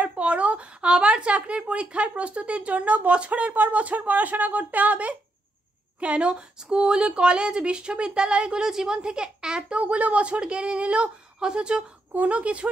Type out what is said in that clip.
পরও আবার চাকরির পরীক্ষার প্রস্তুতির জন্য বছরের পর বছর পড়াশোনা করতে হবে? কেন স্কুল, কলেজ, বিশ্ববিদ্যালয়গুলো জীবন থেকে এতগুলো বছর কেড়ে নিল, অথচ কোনো কিছুর